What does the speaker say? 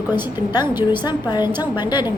Berkongsi tentang jurusan Perancang Bandar dan.